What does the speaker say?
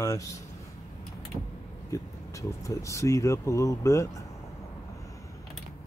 Nice. Tilt that seat up a little bit.